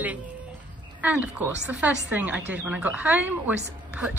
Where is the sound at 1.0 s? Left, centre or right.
Centre.